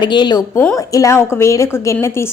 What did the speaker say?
కరిగేలోపు ఇలా ఒక వేరొక గిన్నె.